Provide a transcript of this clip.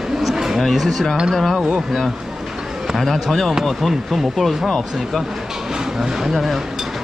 그냥 이슬 씨랑 한잔 하고 그냥, 아, 난 전혀 뭐 돈 못 벌어도 상관없으니까 그냥 한잔 해요.